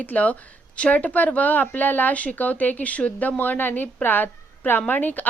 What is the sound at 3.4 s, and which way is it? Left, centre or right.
A woman's voice, left.